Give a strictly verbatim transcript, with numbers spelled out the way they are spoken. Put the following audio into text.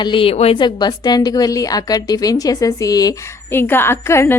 మళ్ళీ వైజాగ్ బస్ స్టాండ్కి వెళ్ళి అక్కడ టిఫిన్ చేసేసి ఇంకా అక్కడ.